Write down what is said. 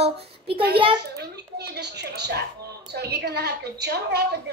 Because you have. So let me show you this trick shot. So you're gonna have to jump off of this.